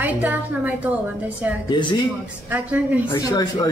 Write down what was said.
Hy terg na my taal, want hy sê ek Is hy? Ek klink nie.